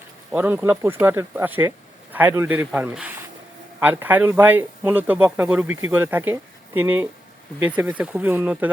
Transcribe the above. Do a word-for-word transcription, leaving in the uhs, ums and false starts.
অরণখোলা পশুহাটের পাশে খায়রুল ডেয়ারি ফার্মে। আর খায়রুল ভাই মূলত বকনা গরু বিক্রি করে থাকে। তিনি বেছে বেছে খুবই উন্নত।